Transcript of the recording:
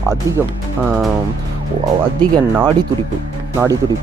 அதிக நாடி துடிப்பு.